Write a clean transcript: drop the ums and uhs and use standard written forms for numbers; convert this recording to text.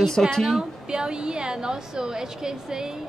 SOT? Panel, BLE, and also HKC.